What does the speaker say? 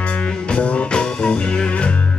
(no speech)